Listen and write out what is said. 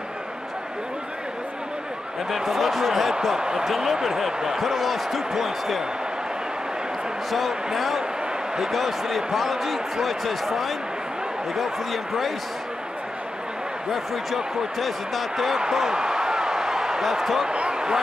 And then deliberate headbutt. A deliberate headbutt. Could have lost 2 points there. So now he goes for the apology. Floyd says fine. They go for the embrace. Referee Joe Cortez is not there. Boom. Left hook, right.